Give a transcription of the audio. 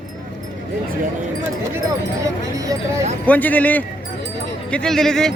कोणची दिली? कितीला दिली ती?